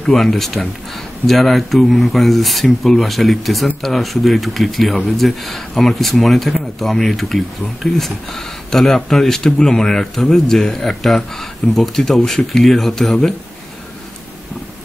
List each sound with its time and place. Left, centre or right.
0.0 s speech: centre